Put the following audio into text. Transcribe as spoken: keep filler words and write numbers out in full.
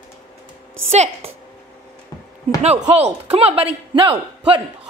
Sit. No, hold. Come on, buddy. No, Puddin'.